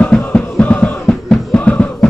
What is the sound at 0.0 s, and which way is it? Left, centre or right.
Music, centre.